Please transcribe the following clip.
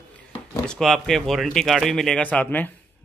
इसको आपके warranty card भी मिलेगा साथ में।